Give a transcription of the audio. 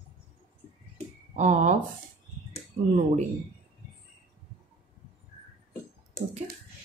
Of loading. Okay.